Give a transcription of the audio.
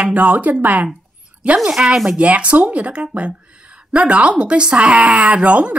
Đồ trên bàn, giống như ai mà dạt xuống vậy đó các bạn. Nó đổ một cái xà rỗn.